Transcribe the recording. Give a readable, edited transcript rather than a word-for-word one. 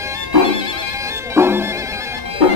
(no speech)